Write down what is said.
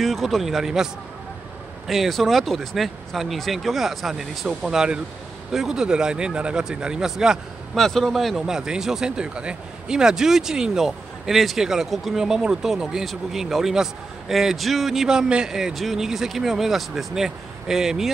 いうことになります。その後ですね、参議院選挙が3年に一度行われるということで、来年7月になりますが、その前の前哨戦というかね、今11人の NHK から国民を守る党の現職議員がおります。12番目、12議席目を目指してですね、宮